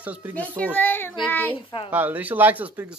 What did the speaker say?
Seus preguiçosos. Bebê, fala. Fala, deixa o like, seus preguiçosos.